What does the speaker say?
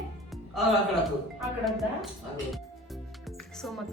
ఆ కడ వద్దా? సో.